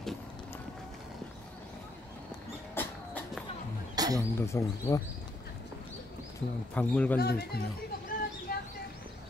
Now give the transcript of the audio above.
중앙도서관과 중앙박물관도 있군요.